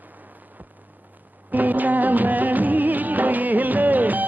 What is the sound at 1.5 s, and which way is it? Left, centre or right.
Music of bollywood, right.